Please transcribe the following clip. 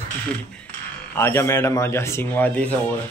आजा मैडम आजा, सिंगवा दी से। और।